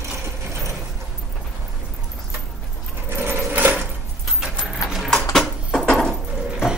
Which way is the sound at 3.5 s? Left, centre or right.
Right.